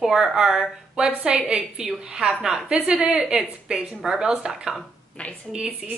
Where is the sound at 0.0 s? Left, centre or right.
Centre.